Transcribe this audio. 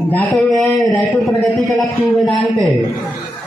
जाते हुए रायपुर प्रगति क्लब की मैदान पे।